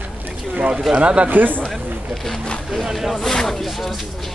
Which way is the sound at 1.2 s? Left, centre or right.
Right.